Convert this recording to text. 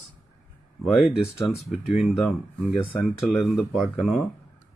By distance between them. இங்கே சென்டரில் இருந்து பார்க்கணும்.